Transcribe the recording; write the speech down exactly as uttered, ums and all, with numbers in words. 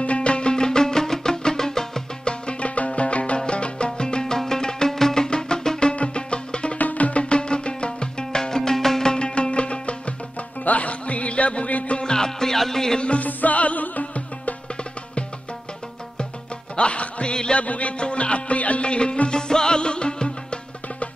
أحقي لا بغيتو نعطي عليه الفصال، أحقي لا بغيتو نعطي عليه الفصال.